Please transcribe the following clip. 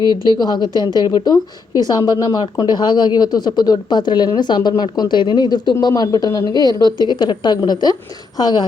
ಇಡ್ಲಿಗೂ ಆಗುತ್ತೆ ಅಂತ ಹೇಳ್ಬಿಟ್ಟು ಈ ಸಾಂಬಾರನ್ನ ಮಾಡಿಕೊಂಡೆ. ಹಾಗಾಗಿ ಇವತ್ತು ಸ್ವಲ್ಪ ದೊಡ್ಡ ಪಾತ್ರೆಯಲ್ಲೇ ಸಾಂಬಾರು ಮಾಡ್ಕೊತಾ ಇದ್ದೀನಿ. ಇದು ತುಂಬ ಮಾಡಿಬಿಟ್ರೆ ನನಗೆ ಎರಡು ಹೊತ್ತಿಗೆ ಕರೆಕ್ಟಾಗಿಬಿಡುತ್ತೆ. ಹಾಗಾಗಿ.